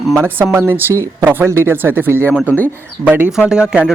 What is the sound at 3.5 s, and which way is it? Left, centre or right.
Speech, centre.